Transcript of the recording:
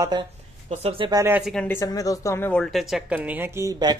है। तो सबसे पहले ऐसी कंडीशन में दोस्तों हमें वोल्टेज चेक करनी है कि बैक।